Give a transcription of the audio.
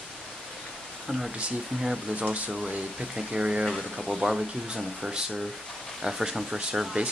Kind of hard to see from here, but there's also a picnic area with a couple of barbecues on the first come, first serve basis.